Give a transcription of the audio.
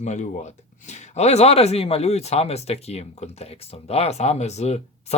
Малювати. Але зараз її малюють саме з таким контекстом, да? Саме з